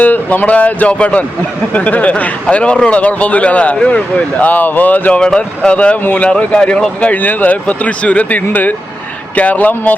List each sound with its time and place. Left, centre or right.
0.0 s speech: left
5.2 s speech: centre
6.5 s speech: centre
7.1 s speech: left